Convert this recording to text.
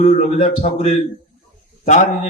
রবীন্দ্রনাথ ঠাকুরের তার।